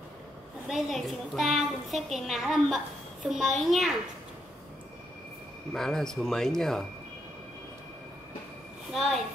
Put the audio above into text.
Và bây giờ chúng ta cùng xem cái mã là số mấy nha. Mã là số mấy nhỉ? Rồi.